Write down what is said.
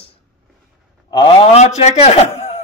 Oh, check it out.